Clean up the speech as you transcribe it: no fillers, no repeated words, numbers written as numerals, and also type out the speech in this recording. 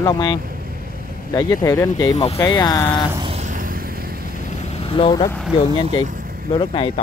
Long An để giới thiệu đến anh chị một cái lô đất vườn nha anh chị. Lô đất này.